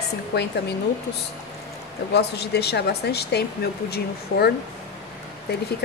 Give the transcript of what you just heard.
50 minutos. Eu gosto de deixar bastante tempo meu pudim no forno. Ele fica